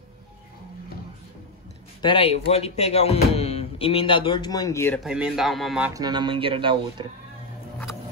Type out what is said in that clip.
Pera aí, eu vou ali pegar um emendador de mangueira pra emendar uma máquina na mangueira da outra.